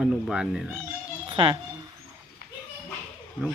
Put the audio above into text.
อนุบาลนี่ล่ะ ค่ะ หลวง